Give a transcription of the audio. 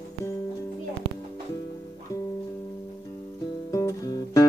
(no speech)